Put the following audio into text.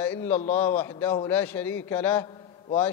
إلا الله وحده لا شريك له.